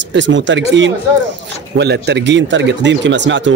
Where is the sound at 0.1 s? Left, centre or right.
Right.